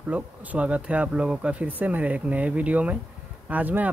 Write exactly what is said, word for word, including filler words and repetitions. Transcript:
लोग, स्वागत है आप लोगों का फिर से मेरे एक नए वीडियो में। आज मैं।